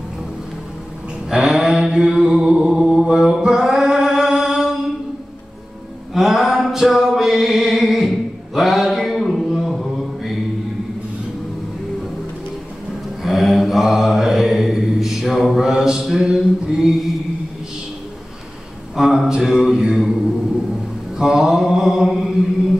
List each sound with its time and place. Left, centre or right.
1.3 s mantra: centre
2.7 s mantra: centre
6.1 s music: centre
8.5 s mantra: centre
13.2 s mantra: centre
18.9 s a sound: centre
19.4 s mantra: centre
21.2 s mantra: centre